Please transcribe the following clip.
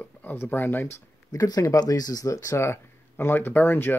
of the brand names. The good thing about these is that, unlike the Behringer